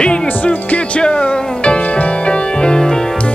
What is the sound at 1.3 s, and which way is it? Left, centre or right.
Music, left.